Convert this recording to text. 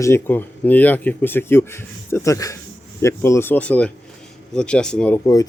Ніяких косяків. Це так, як пилососили, зачесано рукою.